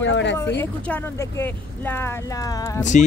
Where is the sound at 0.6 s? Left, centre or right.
Centre.